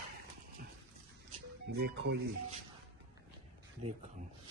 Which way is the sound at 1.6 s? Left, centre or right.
Right.